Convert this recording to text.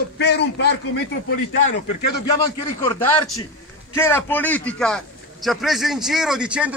Per un parco metropolitano, perché dobbiamo anche ricordarci che la politica ci ha preso in giro dicendo